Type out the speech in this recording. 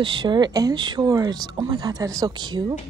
The shirt and shorts. Oh my god, that is so cute.